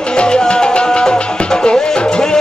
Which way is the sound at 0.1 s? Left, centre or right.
Left.